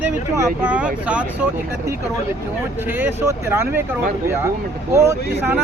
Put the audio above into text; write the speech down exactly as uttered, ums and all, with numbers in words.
دے وچوں آپاں ست سو اکتی کروڑ وچوں چھے سو ترانویں کروڑ روپیہ اوہ کساناں۔